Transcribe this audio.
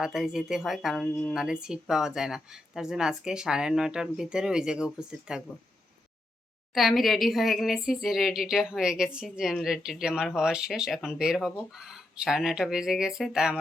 তাড়াতাড়ি যেতে হয়, কারণ নাহলে সিট পাওয়া যায় না। তার জন্য আজকে 9:30টার ভিতরে ওই জায়গায় উপস্থিত থাকবো। তাই আমি রেডি হয়ে গেছি, যে রেডিটা হয়ে গেছি, যে রেডিটা আমার হওয়া শেষ, এখন বের হব। 9:30 বেজে গেছে। তাই আমার।